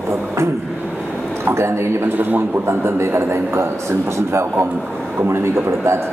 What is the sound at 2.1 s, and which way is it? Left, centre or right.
Speech, right.